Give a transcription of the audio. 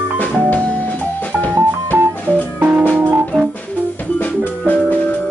(no speech)